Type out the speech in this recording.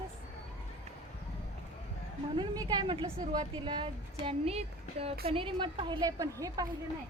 म्हणून मी काय म्हटलं सुरुवातीला, ज्यांनी कणेरी मठ पाहिलंय पण हे पाहिले नाही.